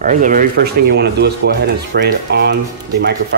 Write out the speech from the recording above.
All right, the very first thing you want to do is go ahead and spray it on the microfiber.